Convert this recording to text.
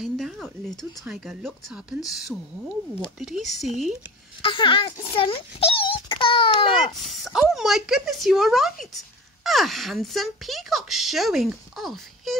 Find out. Little Tiger looked up and saw, what did he see? A handsome peacock. Oh my goodness, you were right. A handsome peacock showing off his